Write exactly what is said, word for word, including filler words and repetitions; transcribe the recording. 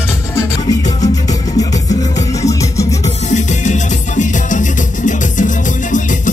(no speech)